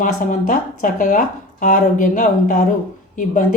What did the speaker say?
మాసమంతా చక్కగా ఆరోగ్యంగా ఉంటారు. ఇబ్బంది.